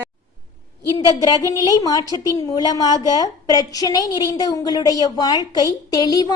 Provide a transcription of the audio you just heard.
இந்த கிரகநிலை மாற்றத்தின் மூலமாக பிரச்சனை நிறைந்த உங்களுடைய வாழ்க்கை தெளிவான.